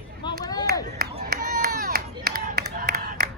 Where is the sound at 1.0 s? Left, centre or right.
Right.